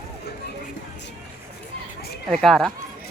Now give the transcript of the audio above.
అది కారా?